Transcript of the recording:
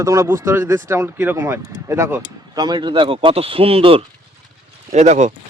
তোমরা বুঝতে পারছো দেশি টমেটো কীরকম হয়। এ দেখো টমেটো দেখো কত সুন্দর, এ দেখো।